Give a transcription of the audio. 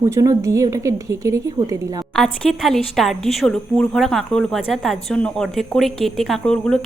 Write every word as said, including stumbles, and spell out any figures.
কুচোনো দিয়ে ওটাকে ঢেকে রেখে হতে দিলাম। আজকের থালির স্টার ডিশ হলো পুরভরা কাঁকরোল ভাজা। তার জন্য অর্ধেক করে কেটে কাঁকরোলগুলো।